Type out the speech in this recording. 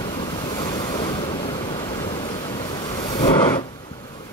(no speech)